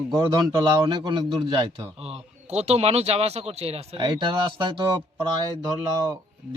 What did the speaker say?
গোবর্ধনটোলা, অনেক অনেক দূর যায় তো। ও, কত মানুষ যাওয়া আসা করছে এই রাস্তা? এইটা রাস্তায় তো প্রায় ধরলাও।